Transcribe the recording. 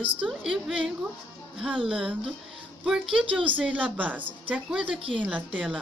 Isto e vengo ralando. Por que eu usei la base? Te acuerda que en la tela?